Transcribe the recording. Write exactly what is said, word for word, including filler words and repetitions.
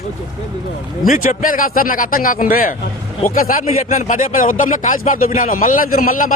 మీరు చెప్పేది కాదు సార్, నాకు అర్థం కాకుండా. ఒక్కసారి మీరు చెప్పినాను, పదే పదే వృద్ధంలో కాల్చి పాటు దొబ్బినాను. మళ్ళా మళ్ళా.